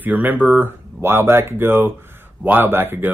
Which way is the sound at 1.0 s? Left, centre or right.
Right.